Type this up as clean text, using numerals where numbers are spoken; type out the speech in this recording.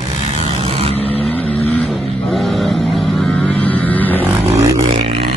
(no speech)